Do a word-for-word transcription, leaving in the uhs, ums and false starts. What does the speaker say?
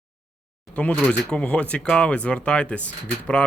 Тому, друзі, кого цікавить, звертайтесь, відправ.